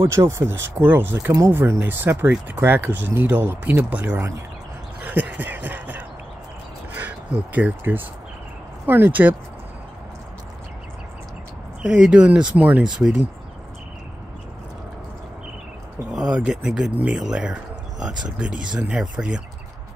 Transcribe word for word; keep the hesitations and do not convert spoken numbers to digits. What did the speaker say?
Watch out for the squirrels. They come over and they separate the crackers and eat all the peanut butter on you. Little characters. Morning, Chip. How you doing this morning, sweetie? Oh, getting a good meal there. Lots of goodies in there for you.